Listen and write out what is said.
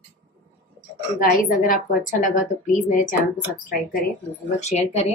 तो गाइज अगर आपको अच्छा लगा तो प्लीज़ मेरे चैनल को सब्सक्राइब करें, दूसरों तक शेयर करें।